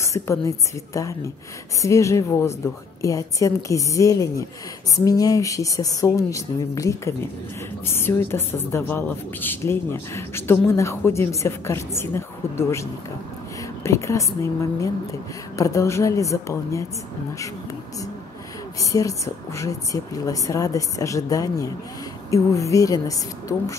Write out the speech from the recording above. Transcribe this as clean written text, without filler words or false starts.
Усыпанный цветами, свежий воздух и оттенки зелени, сменяющиеся солнечными бликами, все это создавало впечатление, что мы находимся в картинах художника. Прекрасные моменты продолжали заполнять наш путь. В сердце уже теплилась радость ожидания и уверенность в том,